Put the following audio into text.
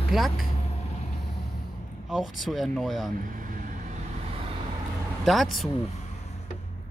Plug auch zu erneuern. Dazu.